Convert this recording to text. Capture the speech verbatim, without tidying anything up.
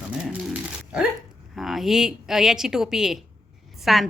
अरे. हां, ही अ, याची टोपी आहे. सांत.